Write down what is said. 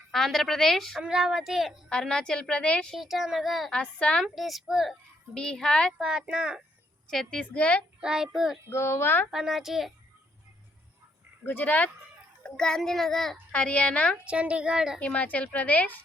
Andhra Pradesh, Amaravati, Arunachal Pradesh, Itanagar, Assam, Dispur, Bihar, Patna, Chhattisgarh, Raipur, Goa, Panaji, Gujarat, Gandhinagar, Haryana, Chandigarh, Himachal Pradesh.